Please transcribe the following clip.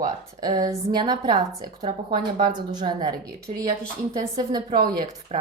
Zmiana pracy, która pochłania bardzo dużo energii, czyli jakiś intensywny projekt w pracy.